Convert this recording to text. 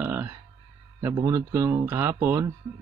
Nabunot ko nung kahapon.